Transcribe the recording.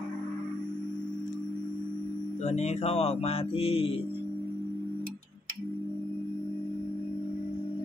ตัวนี้เขาออกมาที่